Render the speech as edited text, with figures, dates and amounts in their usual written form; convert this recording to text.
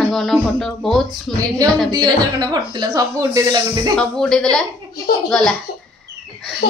ସାଙ୍ଗମାନଙ୍କ ଫଟୋ, ବହୁତ ସ୍ମୃତି ଥିଲା ତା ଭିତରେ। 2000 ଖଣ୍ଡେ ଫଟୋ ଥିଲା, ସବୁ ଉଡେଇଦେଲା ଗୋଟେ। ସବୁ ଉଡେଇଦେଲା, ଗଲା।